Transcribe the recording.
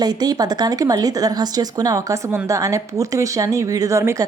అయితే ఈ పథకానికి మళ్ళీ దరఖాస్తు చేసుకునే అవకాశం ఉందా అనే పూర్తి విషయాన్ని ఈ వీడియో ద్వారా మీకు.